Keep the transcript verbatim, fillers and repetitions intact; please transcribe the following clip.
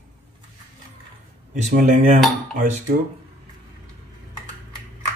इसमें लेंगे हम आइस क्यूब।